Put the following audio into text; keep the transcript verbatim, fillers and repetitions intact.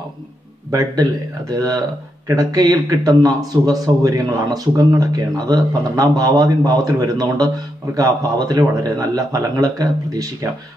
ബെഡിൽ, അത് കിടക്കയിൽ കിട്ടുന്ന സുഖ സൗകര്യങ്ങളാണ്, സുഖങ്ങളൊക്കെയാണ്. അത് പന്ത്രണ്ടാം ഭാവാധീൻ ഭാവത്തിൽ വരുന്നതുകൊണ്ട് അവർക്ക് ആ ഭാവത്തിൽ വളരെ നല്ല ഫലങ്ങളൊക്കെ പ്രതീക്ഷിക്കാം.